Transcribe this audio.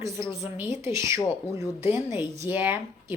Зрозуміти, що у людини є і